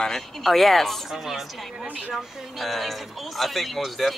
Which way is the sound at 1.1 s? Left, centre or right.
Centre.